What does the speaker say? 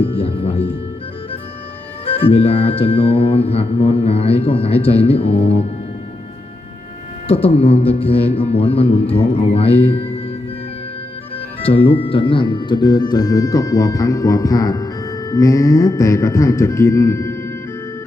อย่างไร เวลาจะนอนหากนอนหงายก็หายใจไม่ออก ก็ต้องนอนตะแคงเอาหมอนมาหนุนท้องเอาไว้ จะลุกจะนั่งจะเดินจะเหินก็กลัวพลั้งกลัวพลาด แม้แต่กระทั่งจะกิน